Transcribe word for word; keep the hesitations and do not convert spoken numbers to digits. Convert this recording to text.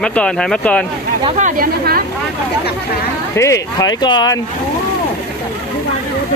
มาก่อนถ่ายมาก่อน เดี๋ยวค่ะ เดี๋ยวนะคะ พี่ถอยก่อน